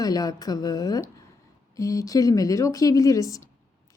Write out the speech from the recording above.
Alakalı kelimeleri okuyabiliriz.